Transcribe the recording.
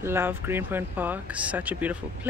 Love Greenpoint Park, such a beautiful place.